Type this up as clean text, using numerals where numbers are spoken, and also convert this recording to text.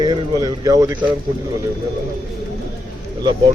ಏನಿಲ್ವಲ್ಲ ಇವ್ರಿಗೆ, ಯಾವ ಅಧಿಕಾರ ಕೊಟ್ಟಿಲ್ವಲ್ಲ ಇವ್ರಿಗೆಲ್ಲ ಎಲ್ಲ.